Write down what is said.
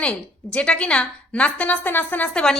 যেটা কিনা নাচতে নাচতে নাচতে নাচতে বানিয়ে।